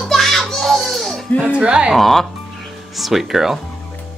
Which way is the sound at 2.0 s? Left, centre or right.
Centre.